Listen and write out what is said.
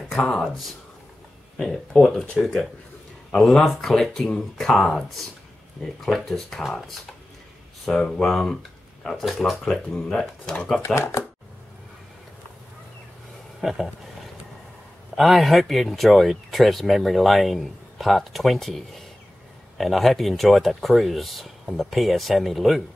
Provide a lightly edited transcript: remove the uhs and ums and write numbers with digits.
Cards. Yeah, Port Latuka. I love collecting cards. Yeah, collector's cards. So I just love collecting that. So I've got that. I hope you enjoyed Trev's Memory Lane Part 20. And I hope you enjoyed that cruise on the PS Amy Lou.